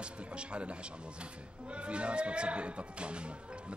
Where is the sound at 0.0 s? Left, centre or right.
Right.